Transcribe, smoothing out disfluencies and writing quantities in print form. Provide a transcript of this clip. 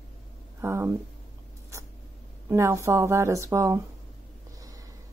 Nail file that as well.